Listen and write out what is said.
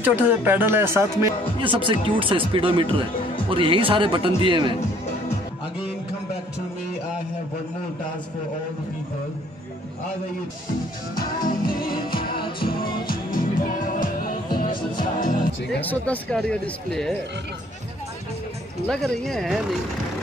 छोटे से पैडल है साथ में, ये सबसे क्यूट सा स्पीडोमीटर है और यही सारे बटन दिए हुए हैं। Again, come back to me. I have one more task for all the people. आ जाइए। 110 गाड़ियाँ डिस्प्ले है, लग रही है नहीं।